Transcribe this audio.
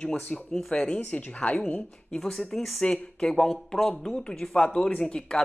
De uma circunferência de raio 1, e você tem C, que é igual a um produto de fatores em que cada